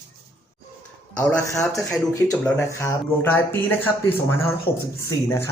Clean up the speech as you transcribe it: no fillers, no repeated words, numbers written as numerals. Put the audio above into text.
เอาละครับ ถ้าใครดูคลิปจบแล้วนะครับดวงรายปีนะครับ ปี 2564 นะครับ